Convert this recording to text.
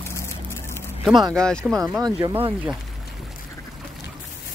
Come on, guys, come on, manja, manja.